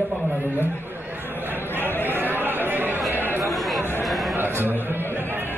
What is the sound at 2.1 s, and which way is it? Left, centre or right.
Chatter, right.